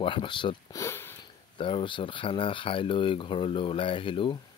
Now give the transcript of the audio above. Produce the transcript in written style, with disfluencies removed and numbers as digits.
খোৱাৰ পাছত তাৰপিছত খানা খাই লৈ ঘৰলৈ ওলাই আহিলোঁ।